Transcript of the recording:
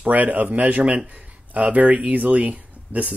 Spread of measurement very easily. This is